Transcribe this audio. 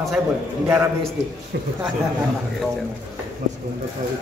Saya boleh di daerah BSD. Mas.